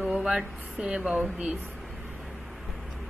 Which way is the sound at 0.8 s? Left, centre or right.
Right.